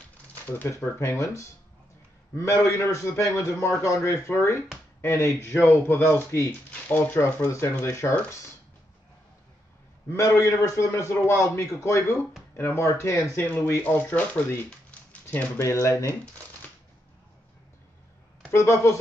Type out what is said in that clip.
for the Pittsburgh Penguins. Metal Universe for the Penguins of Marc-Andre Fleury. And a Joe Pavelski Ultra for the San Jose Sharks. Metal Universe for the Minnesota Wild, Mikko Koivu. And a Martin St. Louis Ultra for the Tampa Bay Lightning. For the Buffalo